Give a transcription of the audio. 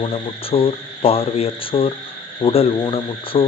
ஊனமுற்றோர், பார்வையற்றோர், உடல் ஊனமுற்றோர்.